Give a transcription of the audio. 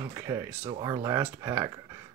Okay, so our last pack.